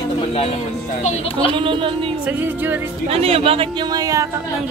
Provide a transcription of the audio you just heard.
Sa Juris. Ano yun? Bakit yung mayakap ng